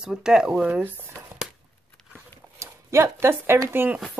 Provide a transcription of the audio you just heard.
What that was. Yep, that's everything.